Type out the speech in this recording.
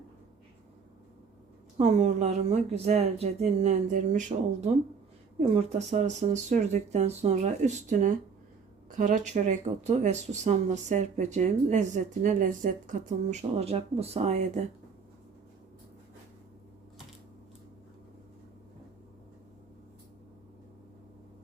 Hamurlarımı güzelce dinlendirmiş oldum. Yumurta sarısını sürdükten sonra üstüne kara çörek otu ve susamla serpeceğim. Lezzetine lezzet katılmış olacak bu sayede.